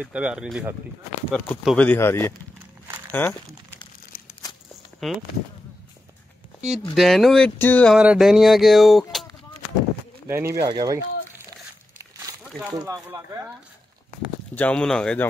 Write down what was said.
इतना प्यार नहीं दिखाती पर कुत्तों पे दिखा रही है। हैं? डैनू बेटू हमारा डैनी आ गया, वो डैनी भी आ गया भाई। जामुन आ गए, जामुन।